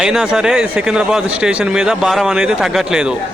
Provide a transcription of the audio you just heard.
అయినా సరే సికింద్రాబాద్ స్టేషన్ మీద భారం అనేది తగ్గట్లేదు.